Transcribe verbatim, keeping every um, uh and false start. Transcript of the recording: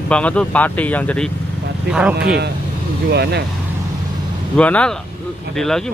Banget tuh Pati yang jadi Pati karaoke. Juwana. Juwana gede lagi.